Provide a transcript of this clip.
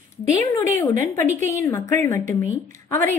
தேவனுடைய உடன்படிக்கையின் மக்கள் மட்டுமே அவரை